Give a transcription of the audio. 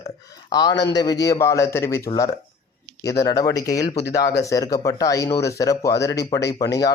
ஆனந்த விஜயபால தெரிவித்துள்ளார். இந்த நடவடிக்கையில் புதிதாக சேர்க்கப்பட்ட 500 சிறப்பு அதிரடிப்படை பணியாளர்கள்.